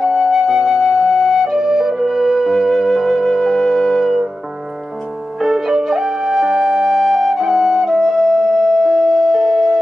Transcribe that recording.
(no speech)